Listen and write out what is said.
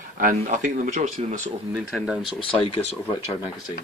And I think the majority of them are sort of Nintendo and sort of Sega sort of retro magazines.